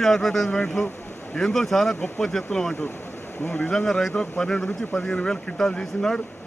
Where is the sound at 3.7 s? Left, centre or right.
Centre.